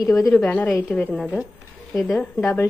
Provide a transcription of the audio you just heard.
20 രൂപയാണ് റേറ്റ് വരുന്നത്. ഇത് ഡബിൾ.